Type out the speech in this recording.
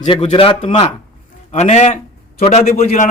જે ગુજરાતમાં અને છોટાઉદેપુર જિલ્લાના.